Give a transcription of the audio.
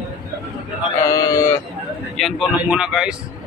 Yan po na muna guys.